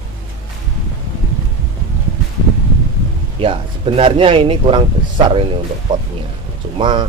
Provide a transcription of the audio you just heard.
Ya, sebenarnya ini kurang besar ini untuk potnya, cuma